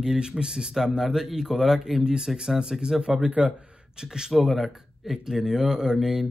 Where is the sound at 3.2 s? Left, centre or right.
Right.